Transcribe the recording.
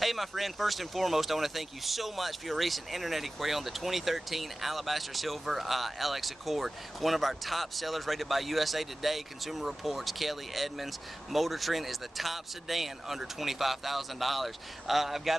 Hey, my friend, first and foremost, I want to thank you so much for your recent internet inquiry on the 2013 Alabaster Silver LX Accord, one of our top sellers rated by USA Today, Consumer Reports, Kelley, Edmunds, Motor Trend is the top sedan under $25,000. I've got